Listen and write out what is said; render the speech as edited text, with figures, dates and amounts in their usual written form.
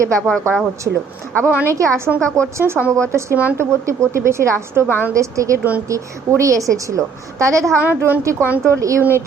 ব্যবহার করা হচ্ছিল। আবার অনেকে আশঙ্কা করছেন সম্ভবত সীমান্তবর্তী প্রতিবেশী রাষ্ট্র বাংলাদেশ থেকে ড্রোনটি উড়িয়ে এসেছিল। তাদের ধারণা, ড্রোনটি কন্ট্রোল ইউনিট।